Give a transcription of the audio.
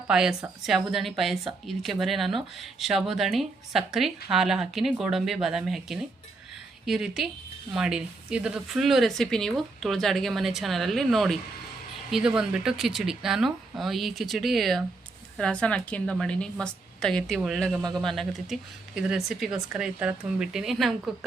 ಪಾಯಸ, ಸಾಬುದಾಣಿ ಪಾಯಸ. ಇದಕ್ಕೆ ಬರೀ ನಾನು ಸಾಬುದಾಣಿ, ಸಕ್ಕರೆ, ಹಾಲು ಹಾಕೀನಿ, ಗೋಡಂಬಿ, ಬಾದಾಮಿ ಹಾಕೀನಿ. ಈ ರೀತಿ ಮಾಡೀನಿ. ಇದ್ರದ್ದು ಫುಲ್ಲು ರೆಸಿಪಿ ನೀವು ತುಳಜಾ ಅಡುಗೆ ಮನೆ ಚಾನಲಲ್ಲಿ ನೋಡಿ. ಇದು ಬಂದುಬಿಟ್ಟು ಕಿಚಡಿ. ನಾನು ಈ ಕಿಚಡಿ ರಾಸನ ಅಕ್ಕಿಯಿಂದ ಮಾಡೀನಿ. ಮಸ್ತಾಗೈತಿ, ಒಳ್ಳೆ ಘಮ ಘಮ ಅನ್ನಕತ್ತೈತಿ. ಇದು ರೆಸಿಪಿಗೋಸ್ಕರ ಈ ಥರ ತುಂಬಿಟ್ಟಿನಿ. ನಮ್ಮ ಕುಕ್ಕರ್.